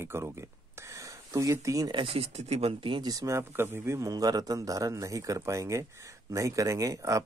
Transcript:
करोगे। तो ये तीन ऐसी स्थिति बनती है जिसमें आप कभी भी मूंगा रतन धारण नहीं कर पाएंगे, नहीं करेंगे। आप।